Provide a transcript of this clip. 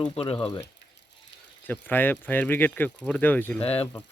উপরে হবে। আচ্ছা, ফায়ার ব্রিগেডকে খবর দেওয়া হয়েছিল? হ্যাঁ।